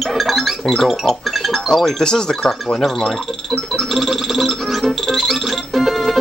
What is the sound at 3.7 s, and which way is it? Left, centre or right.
Music, centre.